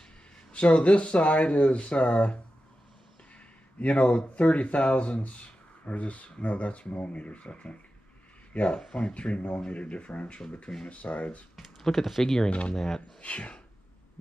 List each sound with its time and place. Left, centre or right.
0.5 s speech: left
3.8 s speech: left
8.7 s speech: left
11.8 s speech: centre
12.4 s speech: left
12.7 s speech: centre
13.2 s speech: left